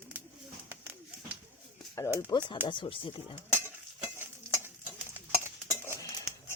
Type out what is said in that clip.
আর অল্প সাদা সর্ষে দিলাম।